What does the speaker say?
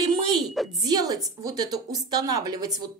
Мы делать вот это, устанавливать вот.